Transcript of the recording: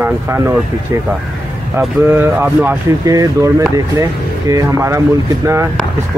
इमरान खान और पीछे का। अब आप नवाज शरीफ के दौर में देख लें कि हमारा मुल्क कितना इस।